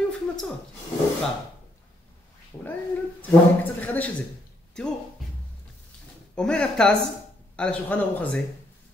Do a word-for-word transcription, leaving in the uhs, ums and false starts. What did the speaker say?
אופים מצות פעם. אולי צריך קצת לחדש את זה. תראו, אומר הט"ז על השולחן ערוך הזה.